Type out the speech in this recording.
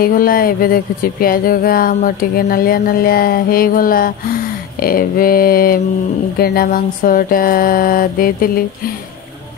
ହେଇଗଲା। ଏବେ ଦେଖୁଛି ପିଆଜ ଆମର ଟିକେ ନାଲିଆ ନାଲିଆ ହେଇଗଲା। ଏବେ ଗେଣ୍ଡା ମାଂସଟା ଦେଇଦେଲି।